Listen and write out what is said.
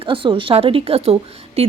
असो, शारीरिक असो, ती.